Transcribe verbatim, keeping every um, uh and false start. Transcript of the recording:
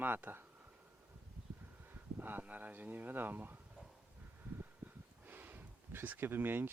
Mata. A, na razie nie wiadomo. Wszystkie wymienić.